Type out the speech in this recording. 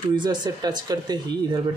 Tweezer से touch करते ही इधर पे।